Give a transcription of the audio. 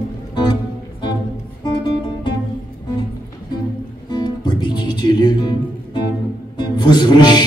Победители возвращаются.